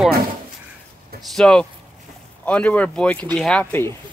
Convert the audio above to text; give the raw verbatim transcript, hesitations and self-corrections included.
So, Underwear Boy can be happy.